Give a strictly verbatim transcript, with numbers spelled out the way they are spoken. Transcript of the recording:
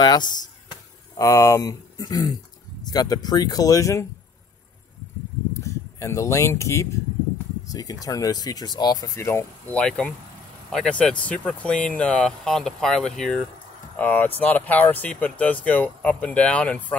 Glass. Um, it's got the pre-collision and the lane keep, so you can turn those features off if you don't like them. Like I said, super clean uh, Honda Pilot here. Uh, it's not a power seat, but it does go up and down in front.